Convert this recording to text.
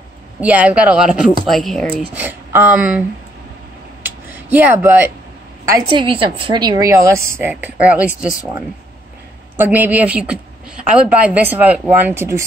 Yeah, I've got a lot of bootleg Harrys. Yeah, but I'd say these are pretty realistic, or at least this one. Like, maybe if you could, I would buy this if I wanted to do